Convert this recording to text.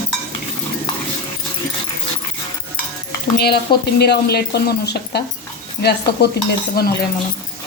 तुम्ही याला कोथिंबीर ऑमलेट पण म्हणू शकता, जास्त कोथिंबीरचं बनवलं आहे म्हणून.